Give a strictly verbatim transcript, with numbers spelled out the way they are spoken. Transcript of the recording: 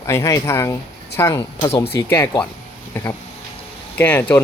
ไอให้ทางช่างผสมสีแก้ก่อนนะครับ แก้จน